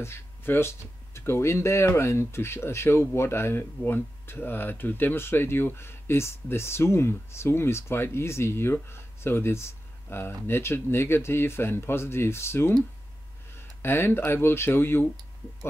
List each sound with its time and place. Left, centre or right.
0.0 s speech: left